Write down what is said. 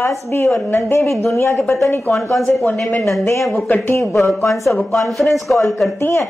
भी और नंदे भी, दुनिया के पता नहीं कौन कौन से कोने में नंदे हैं, वो इकट्ठी कौन सा वो कॉन्फ्रेंस कॉल करती हैं।